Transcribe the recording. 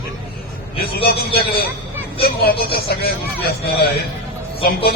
हे सुद्धा तुमच्याकडे एकदम महत्वाच्या सगळ्या गोष्टी असणार आहे. संपन्न.